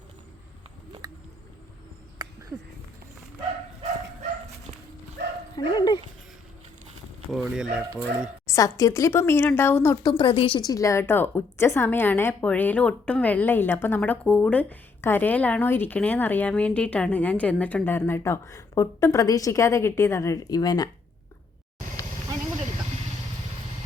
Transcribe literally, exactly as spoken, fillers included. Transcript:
അങ്ങനെയുണ്ട്. പോളിയല്ലേ പോളി. സത്യത്തിൽ ഇപ്പം മീനുണ്ടാവുമെന്ന് ഒട്ടും പ്രതീക്ഷിച്ചില്ല കേട്ടോ. ഉച്ച സമയമാണ്, പുഴയിൽ ഒട്ടും വെള്ളമില്ല. അപ്പോൾ നമ്മുടെ കൂട് കരയിലാണോ ഇരിക്കണേന്ന് അറിയാൻ വേണ്ടിയിട്ടാണ് ഞാൻ ചെന്നിട്ടുണ്ടായിരുന്നത് കേട്ടോ. ഒട്ടും പ്രതീക്ഷിക്കാതെ കിട്ടിയതാണ് ഇവനെ. അതിനെ കൂടെ എടുക്കാം.